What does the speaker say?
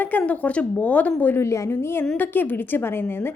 നിനക്കെന്തോ കുറച്ച് ബോധം പോലും ഇല്ല അനു, നീ എന്തൊക്കെയാണ് വിളിച്ച് പറയുന്നതെന്ന്.